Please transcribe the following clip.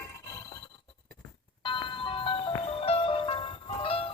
(no speech)